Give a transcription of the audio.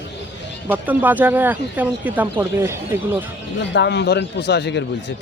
বর্তমান বাজারে এখন কেমন কি দাম পড়বে এগুলোর? দাম ধরেন 85 করে বলছে।